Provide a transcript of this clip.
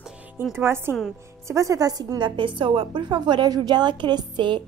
Então, assim, se você tá seguindo a pessoa, por favor, ajude ela a crescer.